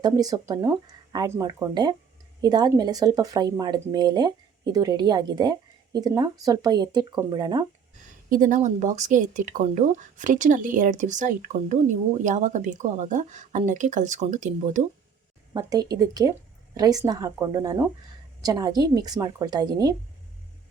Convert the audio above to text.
ಕೊತ್ತಂಬರಿ ಸೊಪ್ಪನ್ನು ಆ್ಯಡ್ ಮಾಡಿಕೊಂಡೆ. ಇದಾದಮೇಲೆ ಸ್ವಲ್ಪ ಫ್ರೈ ಮಾಡಿದ ಮೇಲೆ ಇದು ರೆಡಿಯಾಗಿದೆ. ಇದನ್ನು ಸ್ವಲ್ಪ ಎತ್ತಿಟ್ಕೊಂಡ್ಬಿಡೋಣ. ಇದನ್ನು ಒಂದು ಬಾಕ್ಸ್ಗೆ ಎತ್ತಿಟ್ಕೊಂಡು ಫ್ರಿಜ್ನಲ್ಲಿ 2 ದಿವಸ ಇಟ್ಕೊಂಡು ನೀವು ಯಾವಾಗ ಬೇಕೋ ಆವಾಗ ಅನ್ನಕ್ಕೆ ಕಲಿಸ್ಕೊಂಡು ತಿನ್ಬೋದು. ಮತ್ತು ಇದಕ್ಕೆ ರೈಸ್ನ ಹಾಕ್ಕೊಂಡು ನಾನು ಚೆನ್ನಾಗಿ ಮಿಕ್ಸ್ ಮಾಡ್ಕೊಳ್ತಾ ಇದ್ದೀನಿ.